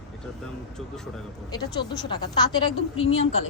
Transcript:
এটার দাম 1400 টাকা পড়বে। এটা 1400 টাকা, তাঁতের একদম প্রিমিয়াম কালেকশন।